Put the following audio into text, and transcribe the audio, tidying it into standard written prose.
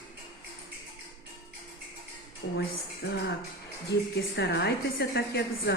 Ось так. Дітки, старайтеся так, як зараз.